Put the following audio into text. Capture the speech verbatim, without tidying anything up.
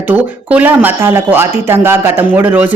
కుల మతాలకు అతీతంగా గత మూడు రోజులు.